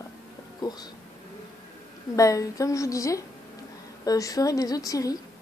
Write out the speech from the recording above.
Course. Bah, comme je vous disais, je ferai des autres séries.